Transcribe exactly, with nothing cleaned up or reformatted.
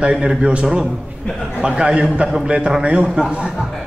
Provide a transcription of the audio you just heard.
Tayo nervyoso ron. Pagka yung tatlong letra na yun.